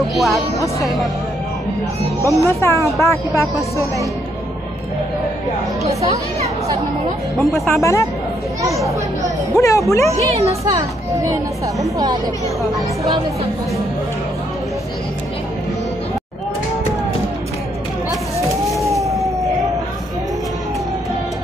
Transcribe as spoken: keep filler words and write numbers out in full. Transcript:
Bwa, on sèl m ap pran. Ban m nan sa anba ki pa pran solèy. Pran sa? Sa k nan men w la? Ban m pran sa anba nèt. Boule yo boule? Gen nan sa. Gen nan sa. Ban m pran atè pou ou. Si w pa vle sa pran. Mèsi cheri.